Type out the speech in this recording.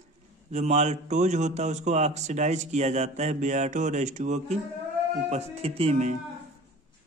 जो माल्टोज होता है उसको ऑक्सीडाइज किया जाता है Br2 और H2O की उपस्थिति में।